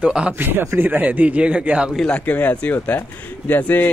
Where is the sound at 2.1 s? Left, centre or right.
Left.